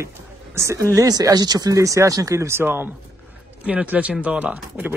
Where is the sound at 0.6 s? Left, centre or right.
Centre.